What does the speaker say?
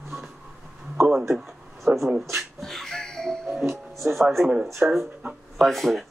Go and think. 5 minutes. 5 minutes. 5 minutes.